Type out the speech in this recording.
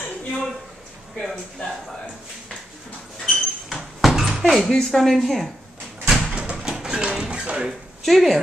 You won't go that far. Hey, who's gone in here? Julian. Sorry. Julian.